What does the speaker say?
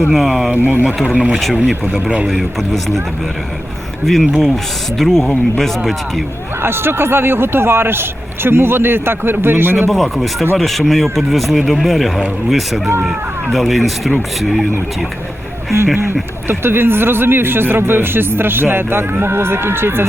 На моторному човні подобрали його, підвезли до берега. Він був з другом без батьків. А що казав його товариш? Чому вони так вирішили? Ну, ми не балакали з товаришем, ми його підвезли до берега, висадили, дали інструкцію, і він утік. Тобто він зрозумів, що зробив щось страшне, так могло закінчитися.